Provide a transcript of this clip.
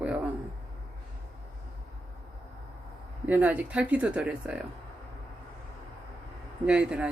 얘는 아직 탈피도 덜 했어요. 이 아이들은.